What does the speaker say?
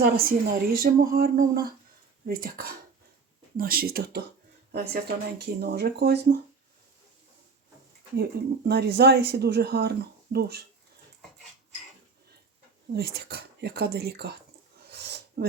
Зараз її наріжемо гарно вона. Дивіться, яка наші то. Зараз я тоненький ножик возьму. І нарізається дуже гарно, дуже. Дивіться, яка делікатна.